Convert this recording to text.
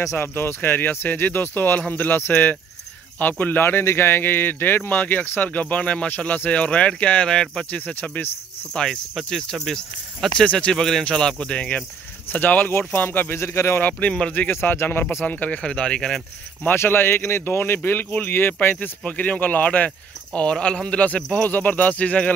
साहब दोस्त खैरियत से जी दोस्तों, अल्हम्दुलिल्लाह से आपको लाड़ें दिखाएंगे। ये 1.5 माह की अक्सर गब्बन है माशाल्लाह से। और रेट क्या है? रेट 25 से 26, 27, 25, 26, अच्छे से अच्छी बकरी इंशाल्लाह आपको देंगे। सजावल गोट फार्म का विजिट करें और अपनी मर्ज़ी के साथ जानवर पसंद करके ख़रीदारी करें। माशाल्लाह एक नहीं दो नहीं, बिल्कुल ये 35 बकरियों का लाट है और अल्हम्दुलिल्लाह से बहुत ज़बरदस्त चीज़ें।